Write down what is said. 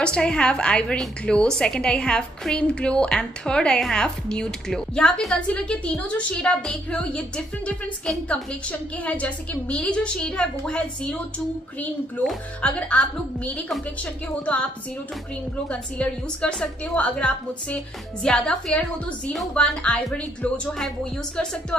First I have Ivory Glow, second I have Cream Glow and third I have Nude Glow. यहाँ पे concealer के तीनों जो shade आप देख रहे हो ये different different skin complexion के हैं। जैसे कि मेरी जो शेड है वो है 02 क्रीम ग्लो। अगर आप लोग मेरे कम्प्लेक्शन के हो तो आप 02 cream glow concealer use कर सकते हो। अगर आप मुझसे ज्यादा फेयर हो तो 01 आइवरी ग्लो जो है वो यूज कर सकते हो।